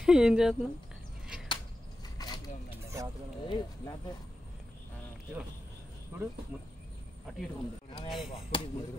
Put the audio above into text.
ఏం చేస్తున్నా? చూడు, అటు ఇటు ఉంది.